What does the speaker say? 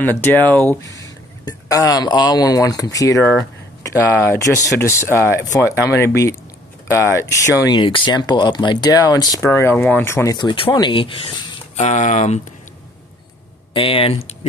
The Dell all-in-one computer. Just for this, I'm going to be showing you an example of my Dell Inspiron 1 2320. And